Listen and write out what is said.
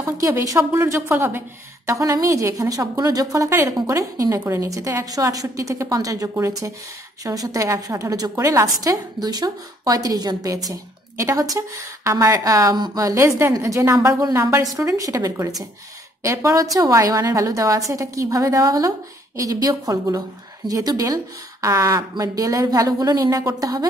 তখন কি হবে? এই সবগুলোর যোগফল হবে। তখন আমি এই যে এখানে সবগুলো যোগফল আকার এরকম করে নির্ণয় করে নিয়েছি। তো 168 থেকে 50 যোগ করেছে, সাথে 118 যোগ করে লাস্টে 235 জন পেয়েছে। এটা হচ্ছে আমার লেস দেন যে নাম্বারগুলো, নাম্বার স্টুডেন্ট সেটা বের করেছে। এরপর হচ্ছে Y1-এর ভ্যালু দেওয়া আছে। এটা কিভাবে দেওয়া হলো? এই যে বিয়োগফলগুলো, যেহেতু ডেলের ভ্যালুগুলো নির্ণয় করতে হবে।